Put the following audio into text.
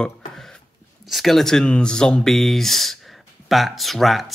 Skeletons, zombies, bats, rats.